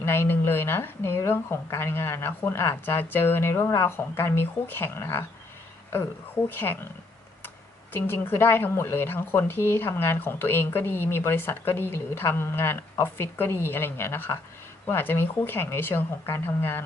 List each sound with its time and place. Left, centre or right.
0.0 s speech: left
6.5 s speech: left